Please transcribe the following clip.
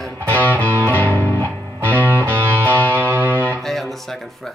A on the second fret.